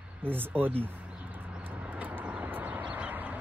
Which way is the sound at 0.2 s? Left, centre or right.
Right.